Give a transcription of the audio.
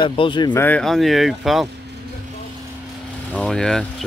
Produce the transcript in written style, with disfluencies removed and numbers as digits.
Buzzing, mate, and you, pal. Oh yeah.